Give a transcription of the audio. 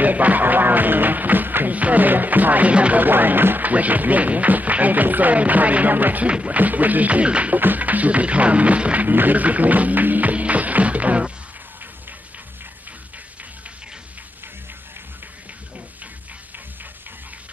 By allowing concerned party number one, which is me, and concerned party number two, which is you, to become musically.